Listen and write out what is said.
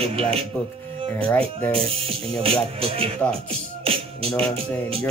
Black book and write there in your black book your thoughts. You know what I'm saying? Your